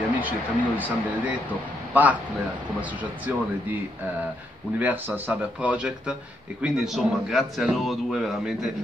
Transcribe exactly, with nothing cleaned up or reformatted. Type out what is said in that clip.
Amici del Cammino di San Benedetto, partner come associazione di eh, Universal Cyber Project, e quindi insomma grazie a loro due veramente.